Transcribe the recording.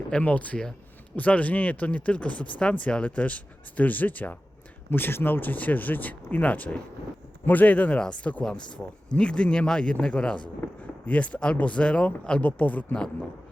Emocje. Uzależnienie to nie tylko substancja, ale też styl życia. Musisz nauczyć się żyć inaczej. Może jeden raz to kłamstwo. Nigdy nie ma jednego razu. Jest albo zero, albo powrót na dno.